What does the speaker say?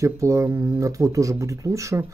Теплоотвод тоже будет лучше.